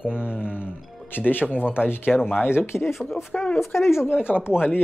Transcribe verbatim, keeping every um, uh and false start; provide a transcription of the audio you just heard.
Com... Te deixa com vontade de quero mais. Eu queria, eu ficar, eu ficaria jogando aquela porra ali.